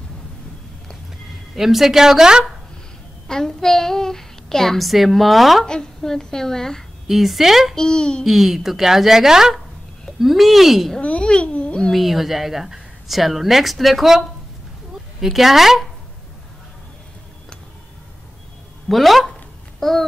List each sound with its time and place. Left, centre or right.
1.5 s speech: centre
3.3 s a child's voice: centre
5.7 s a child's voice: centre
7.1 s a woman's voice: centre
7.7 s a child's voice: centre
8.2 s a woman's voice: centre
11.0 s a sound: left
11.9 s a woman's voice: centre
15.1 s a woman's voice: centre
18.9 s a woman's voice: centre